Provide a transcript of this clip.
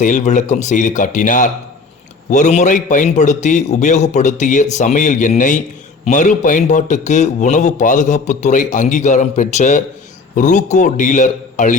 செயல் விளக்கம் செய்து காட்டினார். ஒருமுறை பயன்படுத்தி உபயோகப்படுத்திய சமையல் எண்ணெய் மறு பயன்பாட்டுக்கு உணவு பாதுகாப்புத்துறை அங்கீகாரம் பெற்ற ரூகோ டீலர்.